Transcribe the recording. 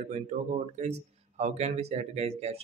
Going to talk about guys how can we set guys.